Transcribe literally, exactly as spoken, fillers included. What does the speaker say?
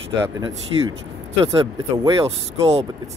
Up, and it's huge. So it's a it's a whale skull, but it's